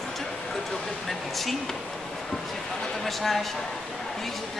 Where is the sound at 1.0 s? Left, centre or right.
Centre.